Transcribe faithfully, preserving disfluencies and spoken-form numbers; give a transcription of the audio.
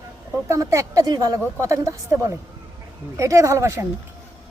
ওকে আমার তো একটা জিনিস ভালো লাগে, ওর কথা কিন্তু আসতে বলে, এটাই ভালোবাসি আমি।